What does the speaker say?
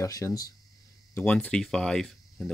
Versions, the 135 and the